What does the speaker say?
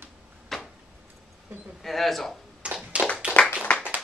And that is all.